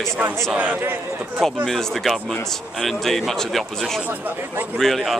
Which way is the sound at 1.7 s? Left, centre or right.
Centre.